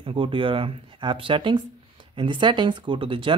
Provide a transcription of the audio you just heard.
Go to your app settings. In the settings, go to the